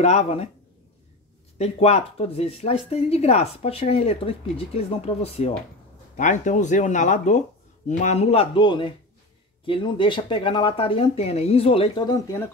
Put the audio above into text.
Brava, né? Tem quatro, todos esses. Lá tem de graça. Pode chegar em eletrônico e pedir que eles dão pra você, ó. Tá? Então usei um inalador, um anulador, né? Que ele não deixa pegar na lataria a antena. E isolei toda a antena.